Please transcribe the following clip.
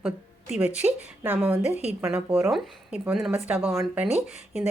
பொத்தி வச்சு நாம் வந்து ஹீட் பண்ண போகிறோம். இப்போ வந்து நம்ம ஸ்டவ்வை ஆன் பண்ணி இந்த